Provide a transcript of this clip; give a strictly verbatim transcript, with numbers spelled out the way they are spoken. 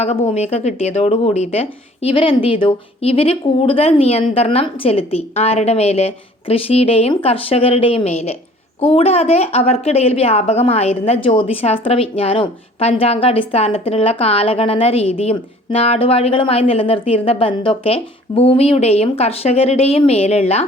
ഭൂമിയൊക്കെ കിട്ടിയതോട് കൂടിയിട്ട് ഇവരെന്ത് ചെയ്തു? ഇവർ കൂടുതൽ നിയന്ത്രണം ചെലുത്തി. ആരുടെ മേല്? കൃഷിയുടെയും കർഷകരുടെയും മേല്. കൂടാതെ അവർക്കിടയിൽ വ്യാപകമായിരുന്ന ജ്യോതിശാസ്ത്ര വിജ്ഞാനവും പഞ്ചാംഗ അടിസ്ഥാനത്തിലുള്ള കാലഗണന രീതിയും നാടുവാഴികളുമായി നിലനിർത്തിയിരുന്ന ബന്ധമൊക്കെ ഭൂമിയുടെയും കർഷകരുടെയും മേലുള്ള.